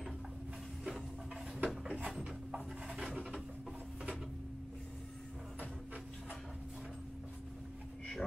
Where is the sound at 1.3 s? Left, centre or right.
Right.